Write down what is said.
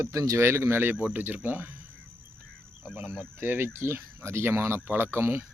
25 வயலுக்கு மேலேயே போட்டு வச்சுருப்போம். அப்போ நம்ம தேவைக்கு அதிகமான பழக்கமும்.